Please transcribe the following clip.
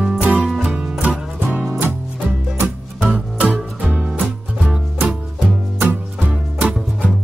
(no speech)